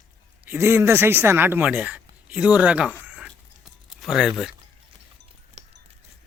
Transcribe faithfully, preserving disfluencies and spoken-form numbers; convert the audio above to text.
இது இந்த சைஸ் தான் நாட்டு மாடு. இது ஒரு ரகம். போகிறாரு பேர்.